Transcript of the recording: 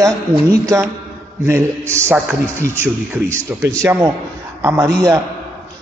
Unita nel sacrificio di Cristo. Pensiamo a Maria.